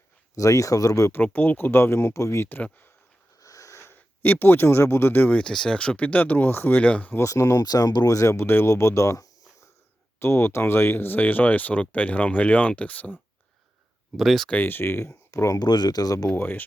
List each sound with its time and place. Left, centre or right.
0.3 s speech: left
1.2 s speech: left
2.6 s speech: left
3.4 s wheeze: left
4.2 s speech: left
5.4 s speech: centre; by 6.8 s left
6.8 s speech: left
7.2 s speech: left
10.2 s speech: left
14.2 s speech: centre
14.5 s speech: left
16.3 s speech: left